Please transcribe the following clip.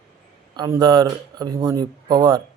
आमदार अभिमन्यू पवार.